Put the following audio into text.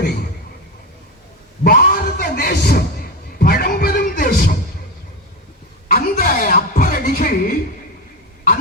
பாரத தேசம் பழம்பெரும் தேசம். அந்த அப்பரடிகள்.